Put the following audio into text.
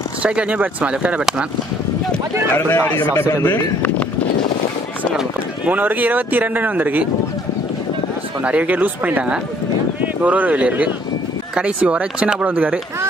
Striker new batsman, left hand batsman. Single. 3 ஓவருக்கு 22 வந்திருக்கு. So நிறைய விக்கெட் லூஸ் பண்ணிட்டாங்க. ஒரு ஓவர் வெளியே இருக்குது. கடைசி ஓவரை சின்ன படம் வந்துருக்காரு.